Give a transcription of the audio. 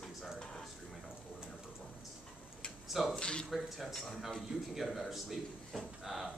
Sleeves are extremely helpful in their performance. So, 3 quick tips on how you can get a better sleep.